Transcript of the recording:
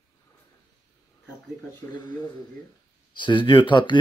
Tatlı şeyler yiyoruz mu diyor. Siz diyor tatlı.